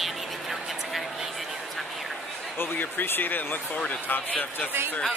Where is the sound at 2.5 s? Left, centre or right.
Left.